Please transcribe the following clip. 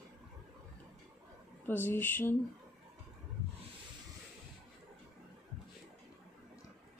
Position.